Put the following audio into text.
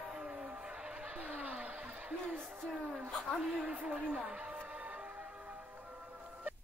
Miss John, I'm here in 49.